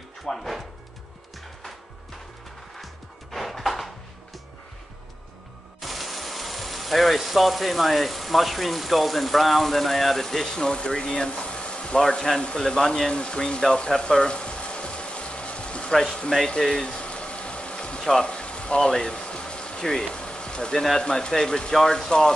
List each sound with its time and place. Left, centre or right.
0.2 s music: centre
2.8 s music: centre
5.8 s speech: centre; by 12.0 s left
12.0 s speech: centre
13.1 s frying: left
16.4 s boiling: centre
18.2 s music: left
18.8 s a sound: centre
21.0 s speech: centre